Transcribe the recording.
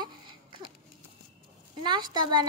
नाश्ता बना।